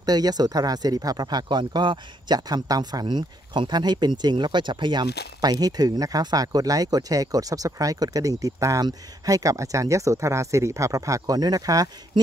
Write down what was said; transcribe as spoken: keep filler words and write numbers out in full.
รยโสธราสิริภาประภากรก็จะทำตามฝันของท่านให้เป็นจริง แล้วก็จะพยายามไปให้ถึงนะคะ ฝากกดไลค์กดแชร์กด Subscribe กดกระดิ่งติดตาม ให้กับอาจารย์ยโสธราสิริภาประภากรด้วยนะคะ